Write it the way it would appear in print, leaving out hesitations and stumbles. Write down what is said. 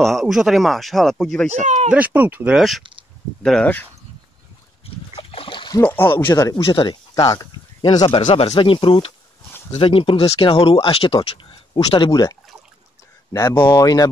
Hele, už ho tady máš, hele, podívej se. Drž prut, drž, drž. No, ale už je tady, už je tady. Tak, jen zaber, zaber, zvedni prut. Zvedni prut hezky nahoru a ještě toč. Už tady bude. Neboj, neboj.